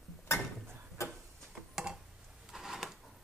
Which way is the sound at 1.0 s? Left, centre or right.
Left.